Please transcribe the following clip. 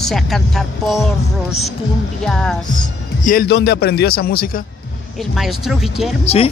A cantar porros, cumbias. ¿Y él dónde aprendió esa música? El maestro Guillermo. ¿Sí?